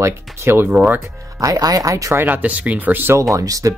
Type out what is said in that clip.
Like, kill Roark. I tried out this screen for so long just to